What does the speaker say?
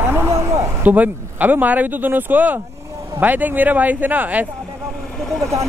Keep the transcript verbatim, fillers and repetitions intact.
तो भाई अबे मारा भी तो तूने उसको। भाई देख मेरे भाई से ना ऐ...